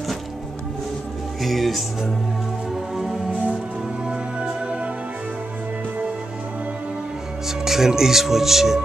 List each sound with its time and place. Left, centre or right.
1.4 s speech: centre
2.7 s music: centre
4.1 s music: right
7.4 s speech: centre